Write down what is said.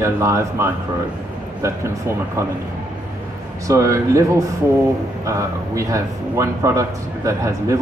A live microbe that can form a colony. So level 4, we have one product that has level